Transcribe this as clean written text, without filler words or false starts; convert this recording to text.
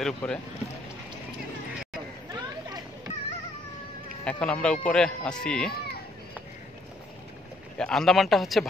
এর উপরে এখন আমরা উপরে আছি। আন্দামানটা হচ্ছে।